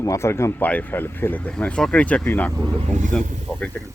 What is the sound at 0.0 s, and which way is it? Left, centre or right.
Speech, left.